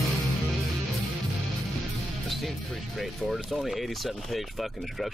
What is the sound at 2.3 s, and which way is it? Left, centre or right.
Music, centre.